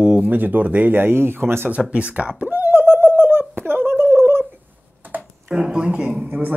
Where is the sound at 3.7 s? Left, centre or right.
Right.